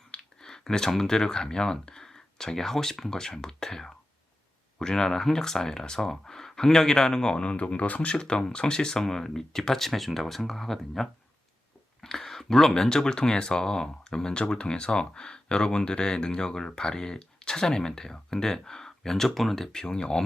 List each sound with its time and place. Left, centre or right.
0.2 s speech: centre
7.5 s speech: left
8.1 s speech: left